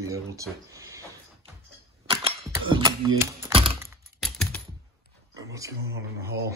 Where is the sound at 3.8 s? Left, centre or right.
Centre.